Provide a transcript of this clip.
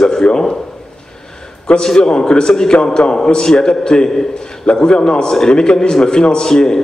Affluents. Considérant que le syndicat entend aussi adapter la gouvernance et les mécanismes financiers.